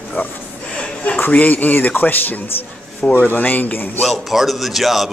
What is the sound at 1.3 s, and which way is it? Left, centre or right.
A man's voice, left.